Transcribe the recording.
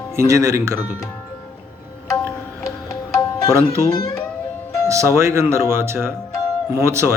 Engineering करत होतो, परंतु सवाई गंधर्वाच्या महोत्सवात.